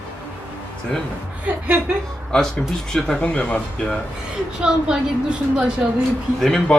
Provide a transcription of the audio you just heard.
Senin mi? Aşkım hiçbir şey takılmıyorum artık ya. Şu an fark ettim, şunu da aşağıda yapayım. Demin.